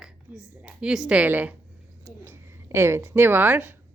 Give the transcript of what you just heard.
100 lira. 100 TL. Evet. Ne var?